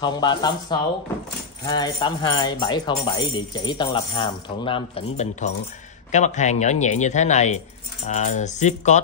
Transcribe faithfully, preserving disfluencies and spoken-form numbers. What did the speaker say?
Không ba tám sáu hai tám hai bảy không bảy, địa chỉ Tân Lập Hàm, Thuận Nam, tỉnh Bình Thuận. Các mặt hàng nhỏ nhẹ như thế này, à, ship code.